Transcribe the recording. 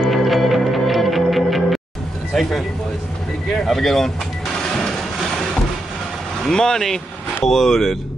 Thanks, man. Take care. Have a good one. Money. Loaded.